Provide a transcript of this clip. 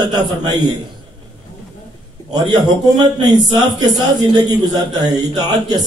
अता फरमाई है और यह हुकूमत में इंसाफ के साथ जिंदगी गुजारता है, इताअत के।